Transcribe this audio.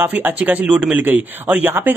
काफी अच्छी खासी लूट मिल गई। और यहाँ पे।